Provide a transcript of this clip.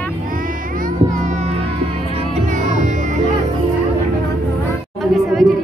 Oke sahabat, jadi